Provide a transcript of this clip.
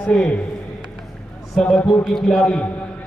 से संबलपुर की खिलाड़ी।